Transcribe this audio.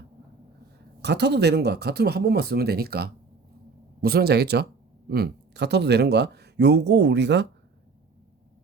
같아도 되는 거야. 같으면 한 번만 쓰면 되니까. 무슨 말인지 알겠죠? 같아도 되는 거야. 요거 우리가.